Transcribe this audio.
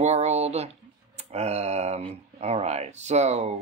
World. All right, so